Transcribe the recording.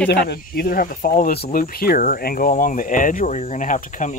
You either have to follow this loop here and go along the edge, or you're going to have to come